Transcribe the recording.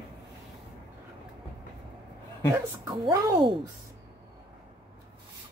That's gross.